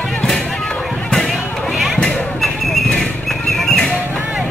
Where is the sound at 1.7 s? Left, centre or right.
Centre.